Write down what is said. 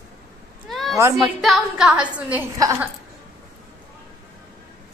और sit down कहाँ सुनेगा?